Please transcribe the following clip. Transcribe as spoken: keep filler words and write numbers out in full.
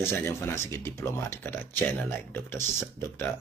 Sanyang fana sike diplomatic kata China like Doctor S- Doctor.